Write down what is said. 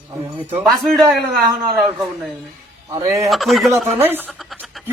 আমি হয়তো 5 মিনিট হয়ে গেল, এখন আর খবর নাই। আরে কই গেল তো নাই।